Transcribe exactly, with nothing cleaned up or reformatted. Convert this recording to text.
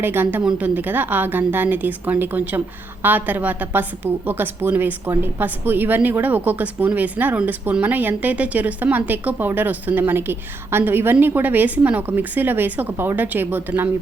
గంధం ఉంటుంది కదా, ఆ గంధాన్ని తీసుకోండి కొంచెం. ఆ తర్వాత పసుపు ఒక స్పూన్ వేసుకోండి. పసుపు ఇవన్నీ కూడా ఒక్కొక్క స్పూన్ వేసినా రెండు స్పూన్, మనం ఎంతైతే చేరుస్తామో అంత ఎక్కువ పౌడర్ వస్తుంది మనకి. అందు ఇవన్నీ కూడా వేసి మనం ఒక మిక్సీలో వేసి ఒక పౌడర్ చేయబోతున్నాం.